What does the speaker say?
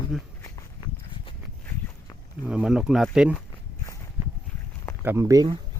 Mga manok natin. Kambing.